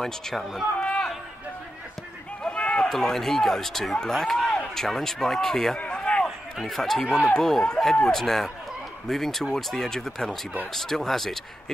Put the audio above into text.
Finds Chapman. Up the line he goes to Black, challenged by Keir, and in fact he won the ball. Edwards now moving towards the edge of the penalty box, still has it.